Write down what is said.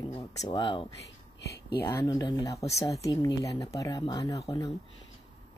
Works. Wow. Iano daw nila ako sa theme nila na para maano ako ng.